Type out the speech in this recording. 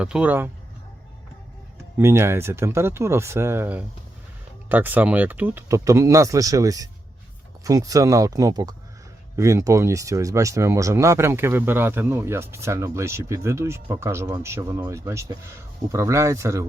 Температура. Міняється температура, все так само, як тут. Тобто, у нас лишились функціонал кнопок, він повністю, ось бачите, ми можемо напрямки вибирати. Ну, я спеціально ближче підведу, покажу вам, що воно, ось бачите, управляється, регулюється.